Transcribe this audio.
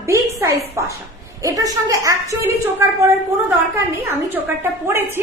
Big size পাশা। এটার সঙ্গে actually choker পরার কোনো দরকার নেই, আমি চোকারটা পরেছি।